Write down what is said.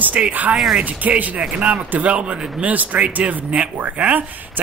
State Higher Education Economic Development Administrative Network, huh? It's